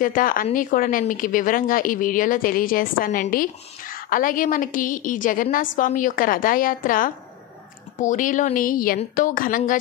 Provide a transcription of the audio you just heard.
అన్నీ కూడా నేను మీకు వివరంగా ఈ వీడియోలో తెలియజేస్తానండి. అలాగే మనకి ఈ జగన్నాథ స్వామి యొక్క రథయాత్ర పూరిలోని ఎంతో ఘనంగా